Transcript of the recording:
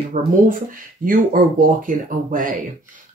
Removed. You are walking away.